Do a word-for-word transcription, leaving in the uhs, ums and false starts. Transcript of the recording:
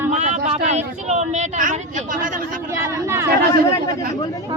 মা বাবা এসেছিল মেয়েটার বাড়িতে।